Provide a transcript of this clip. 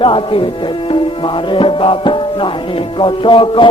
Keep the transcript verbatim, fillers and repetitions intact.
ডাকিতে মারে বাপ নাহি কষ।